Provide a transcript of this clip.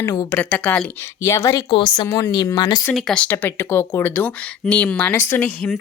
నువ్వు బ్రతకాలి. ఎవరి కోసమో నీ మనసుని కష్టపెట్టుకోకూడదు. నీ మనసుని.